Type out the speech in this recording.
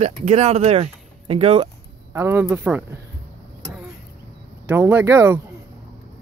Get out of there and go out onto the front. Don't let go.